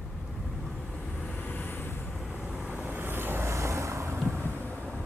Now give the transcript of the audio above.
(no speech)